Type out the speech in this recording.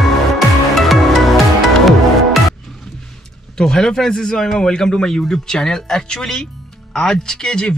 তো hello friends, this is welcome to my YouTube channel. Actually আজকে যে